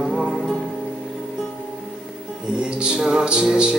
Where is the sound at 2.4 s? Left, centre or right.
Right.